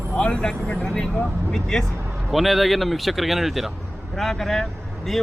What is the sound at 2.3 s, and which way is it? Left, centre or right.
Speech, centre.